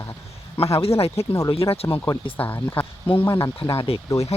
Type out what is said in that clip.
มหาวิทยาลัยเทคโนโลยีราชมงคลอีสานนะคะมุ่งมั่นพัฒนาเด็กโดยให้